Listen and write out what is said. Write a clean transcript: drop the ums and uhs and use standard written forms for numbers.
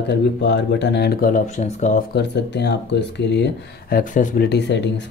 कर भी power button and call options का ऑफ कर सकते हैं। आपको इसके लिए एक्सेसिबिलिटी सेटिंग्स।